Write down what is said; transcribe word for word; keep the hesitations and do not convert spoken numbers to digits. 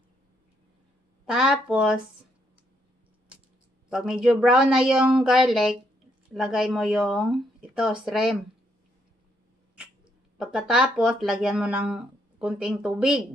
Tapos, pag medyo brown na yung garlic, lagay mo yung ito, shrimp. Pagkatapos, lagyan mo ng kunting tubig.